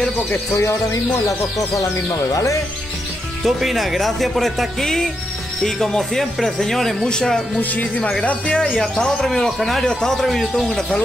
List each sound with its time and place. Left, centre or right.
0.3 s music: left
3.4 s speech: centre
7.7 s speech: left; by 10.5 s centre
10.5 s speech: centre